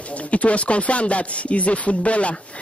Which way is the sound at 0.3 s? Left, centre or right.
Left.